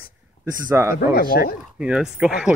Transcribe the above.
This is oh shit. You know, let's go.